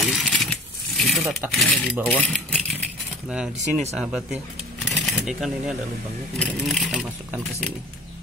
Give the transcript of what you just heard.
Itu letaknya ada di bawah. Nah, di sini sahabat ya. Jadi kan ini ada lubangnya, kemudian ini kita masukkan ke sini.